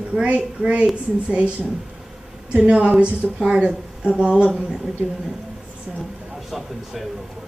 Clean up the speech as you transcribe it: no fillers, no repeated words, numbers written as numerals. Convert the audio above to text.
Great, great sensation to know I was just a part of all of them that were doing it. So I have something to say real quick.